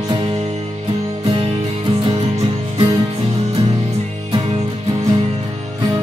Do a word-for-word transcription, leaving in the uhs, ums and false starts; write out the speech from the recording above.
Can't believe it's hard just to talk to you.